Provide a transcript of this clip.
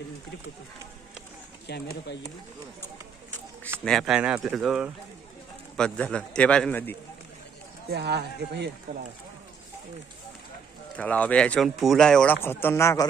किती photo camera पाहिजे. Snap आहे ना आपल्याजवळ, बस झालं. ते बाहेर नदी. ते हा, हे पाहिजे, चला. चला अबे, याच्यावरून पूल आहे एवढा खतरनाक.